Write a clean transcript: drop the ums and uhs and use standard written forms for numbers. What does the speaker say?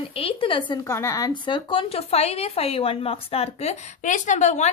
Eighth லெசனுக்கான answer கொஞ்சம் 5 5 1 marks தான் இருக்குது. Page number 1.